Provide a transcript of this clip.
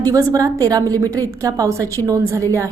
दिवसभरात 13 मिलीमीटर इतक्या पावसाची नोंद झालेली आहे.